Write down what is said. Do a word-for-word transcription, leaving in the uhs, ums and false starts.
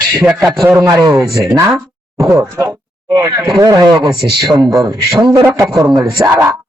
একটা ফোর মারে হয়েছে না, ফোর ফোর হয়ে গেছে। সুন্দর সুন্দর একটা ফোর মেরেছে। আর।